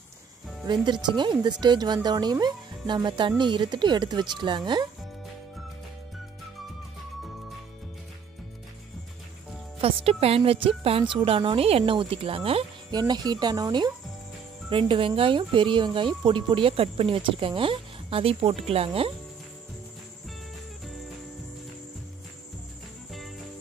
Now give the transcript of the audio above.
வெந்துருச்சுங்க. இந்த ஸ்டேஜ் வந்தோடனையுமே நம்ம தண்ணி இருத்துட்டு எடுத்து வச்சுக்கலாங்க. ஃபஸ்ட்டு பேன் வச்சு பேன் சூடானோடனே எண்ணெய் ஊற்றிக்கலாங்க. எண்ணெய் ஹீட்டானோடனையும் 2 வெங்காயம், பெரிய வெங்காயம் பொடி பொடியாக கட் பண்ணி வச்சுருக்கேங்க, அதையும் போட்டுக்கலாங்க.